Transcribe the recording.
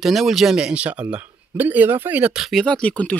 متناول الجميع ان شاء الله، بالإضافة إلى التخفيضات اللي كنتوا.